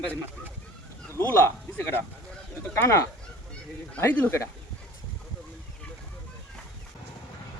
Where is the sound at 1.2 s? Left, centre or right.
Left.